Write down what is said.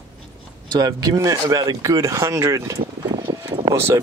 So I've given it about a good 100 or so